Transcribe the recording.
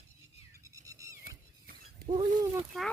อู้นี่นะคะ